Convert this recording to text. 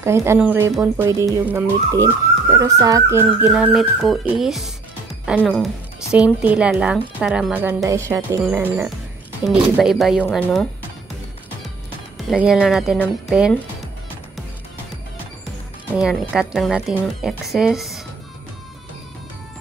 Kahit anong ribbon pwede yung gamitin. Pero sa akin, ginamit ko is same tela lang para maganda siya tingnan na hindi iba-iba yung ano. Lagyan lang natin ng pen. Ayan, i-cut lang natin yung excess.